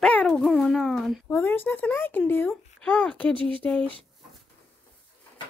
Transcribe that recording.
Battle going on. Well, there's nothing I can do. Huh, kids these days.